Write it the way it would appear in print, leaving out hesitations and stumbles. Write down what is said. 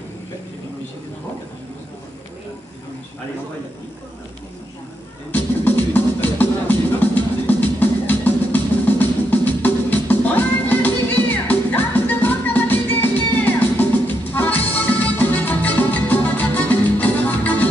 Premié figir, dans devan kavalié dèrièr.